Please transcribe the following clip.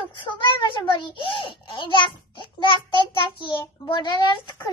সবাই বসে পড়ি রাস্তায় তাকিয়ে বর্ডার।